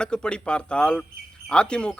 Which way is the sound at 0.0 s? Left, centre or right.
Left.